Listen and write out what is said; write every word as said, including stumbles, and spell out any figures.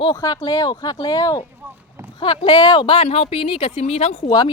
อ้คักแล้วคักแล้ว คักแล้วบ้านเฮาปีนี้ก็สิมีทั้งขัว